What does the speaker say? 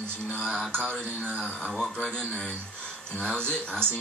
You know, I caught it and I walked right in there, and you know, that was it. I seen.